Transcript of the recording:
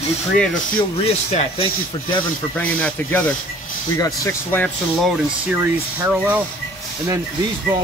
We created a field rheostat. Thank you for Devin for banging that together. We got 6 lamps and load in series parallel, and then these bulbs.